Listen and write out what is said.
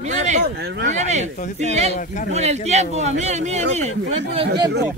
Mírame, mírame, si él, por el tiempo, mire, mire, mire, por el tiempo.